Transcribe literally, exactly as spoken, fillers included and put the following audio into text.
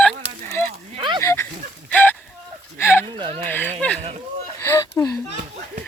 เดี๋ยวเนี่ยเนี่ยเนาะ